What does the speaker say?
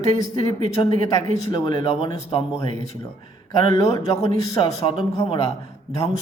লোটের স্ত্রী পেছন দিকে তাকিয়েছিল বলে লবণের স্তম্ভ হয়ে গেছিল। কারণ যখন ঈশ্বর সদম গমোরা ধ্বংস।